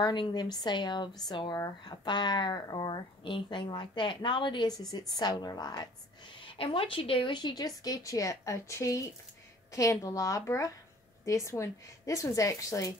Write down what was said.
Burning themselves or a fire or anything like that. And all it is is it's solar lights. And what you do is you just get you a cheap candelabra. This one's actually